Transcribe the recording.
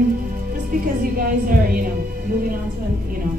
Just because you guys are, moving on to,